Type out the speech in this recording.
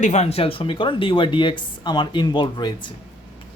Differential সমীকরণ, dy dx আমার involve রয়েছে।